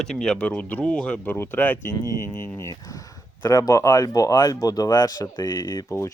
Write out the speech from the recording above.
Я беру друге, беру третє. Ні, ні, ні. Треба альбо-альбо довершити і